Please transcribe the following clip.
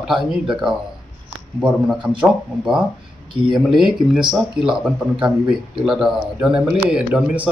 Bthah ïa ngi da ka bor mynta kham jrong ba ki MLA, ki minister ki lah ban pyndonkam iwei. Te lada don MLA, don minister.